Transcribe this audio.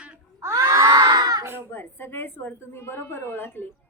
बरोबर, सगळे स्वर तुम्ही बरोबर ओळखले.